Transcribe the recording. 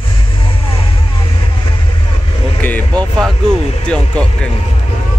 Oke, Bofagu Tiongkok, geng.